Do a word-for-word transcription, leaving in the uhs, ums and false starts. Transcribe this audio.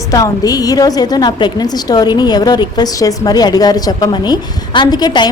ఉంది. ఈ రోజు ఏదో నా ప్రెగ్నెన్సీ స్టోరీని ఎవరో రిక్వెస్ట్ చేసి మరీ అడిగారు చెప్పమని, అందుకే టైం.